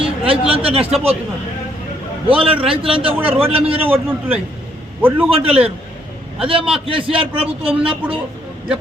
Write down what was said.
రైతులంతా నష్టపోతున్నారు. బోలెడు రైతులంతా కూడా రోడ్ల మీదనే వడ్లు ఉంటున్నాయి, వడ్లు కొంటలేరు. అదే మా కేసీఆర్ ప్రభుత్వం ఉన్నప్పుడు.